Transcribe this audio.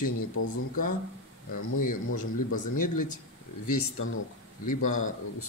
Ползунка мы можем либо замедлить весь станок, либо